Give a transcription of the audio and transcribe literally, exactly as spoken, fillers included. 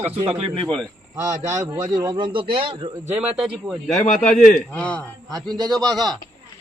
કશું તકલીફ નહીં પડે. હા, જાય ભુવાજી, રોમ રોમ તો કે. જય માતાજી ભુવાજી. જય માતાજી. હા, હાચવીને જજો પાછા.